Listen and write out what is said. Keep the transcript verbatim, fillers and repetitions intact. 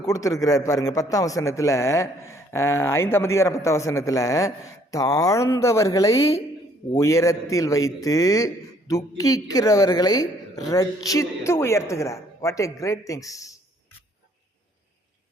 கொடுத்துருக்கிறார் பாருங்க. பத்தாம் வசனத்தில், ஐந்தாம் அதிகாரம் பத்தாம் வசனத்தில், தாழ்ந்தவர்களை உயரத்தில் வைத்து துக்கிக்கிறவர்களை ரட்சித்து உயர்த்துகிறார். What a great things.